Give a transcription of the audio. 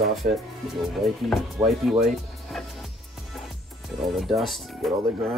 Off it, a little wipey, wipey wipe. Get all the dust, get all the grime.